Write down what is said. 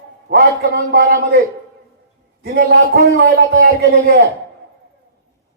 Ward क्रमांक 12 मध्ये तिने लाखोळी व्हायला तयार केलेली आहे.